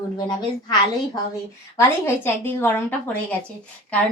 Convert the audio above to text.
উঠবে না, বেশ ভালোই হবে, ভালোই হয়েছে, একদিকে গরমটা পড়ে গেছে, কারণ।